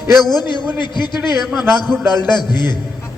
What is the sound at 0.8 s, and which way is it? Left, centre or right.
Speech, left.